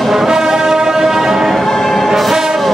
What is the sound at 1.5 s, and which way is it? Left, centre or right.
Music, centre.